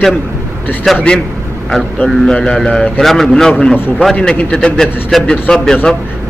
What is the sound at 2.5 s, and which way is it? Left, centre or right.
Speech, centre.